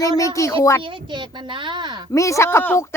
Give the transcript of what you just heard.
นี่มีกี่ขวด ให้แจกนะนะ มีสักกระปุก